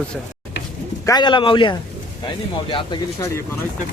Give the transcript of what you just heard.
काय गेला माऊल्या? काही नाही माऊली, आता गेली 19.5.